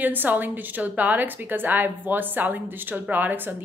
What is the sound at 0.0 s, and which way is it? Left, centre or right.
A woman's voice, right.